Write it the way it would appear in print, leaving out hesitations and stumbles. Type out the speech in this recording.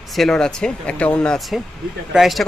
সেলর আছে, একটা ওড়না আছে। প্রাইসটা।